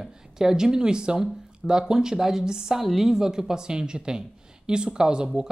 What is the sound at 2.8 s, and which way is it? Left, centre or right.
Speech, centre.